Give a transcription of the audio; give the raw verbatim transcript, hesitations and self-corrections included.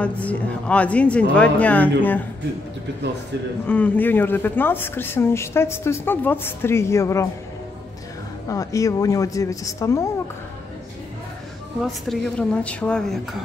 Один, а, один день, два дня. Юниор до пятнадцати лет. Юниор до пятнадцати, Кристина не считается. То есть, ну, двадцать три евро. А, и у него девять остановок. двадцать три евро на человека.